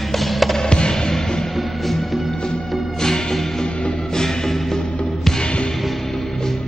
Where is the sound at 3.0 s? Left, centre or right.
Centre.